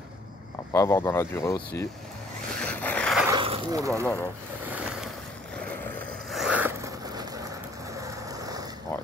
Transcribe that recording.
Après, avoir dans la durée aussi. Oh là là là. Ouais,